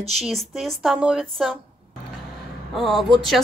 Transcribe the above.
Чистые становятся. Вот сейчас.